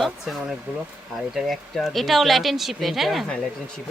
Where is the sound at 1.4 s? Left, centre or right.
Centre.